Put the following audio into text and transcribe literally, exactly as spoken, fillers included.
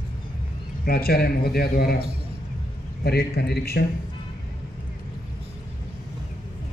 प्राचार्य महोदया द्वारा परेड का निरीक्षण।